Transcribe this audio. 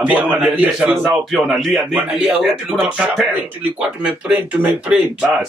Ambao Pia wanalia biashara zao pia wanalia nini? Wanalia, oh, Yaani kuna tulikuwa cartel. Tulikuwa tumeprint. Basi.